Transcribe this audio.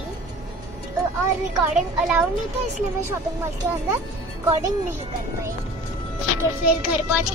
और recording allowed नहीं था, इसलिए मैं शॉपिंग मॉल के अंदर रिकॉर्डिंग नहीं कर पाई। ठीक है, फिर घर पहुंच।